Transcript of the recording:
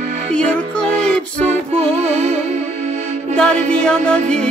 Ir kaip sunku dar vieną.